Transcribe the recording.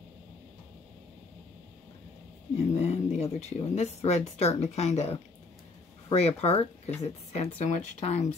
And then the other two. And this thread's starting to kind of fray apart because it's had so much time